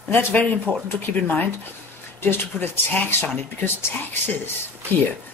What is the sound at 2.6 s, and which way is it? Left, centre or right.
Speech, left.